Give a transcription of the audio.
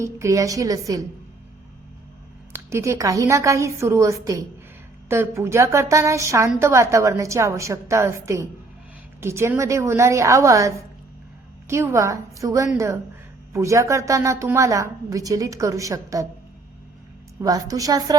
क्रियाशील असेल, तिथे काही ना काही सुरू असते. तर पूजा करताना शांत वातावरणाची आवश्यकता असते. किचनमध्ये होणारे आवाज किंवा सुगंध पूजा करताना तुम्हाला विचलित करू शकतात. वास्तुशास्त्र.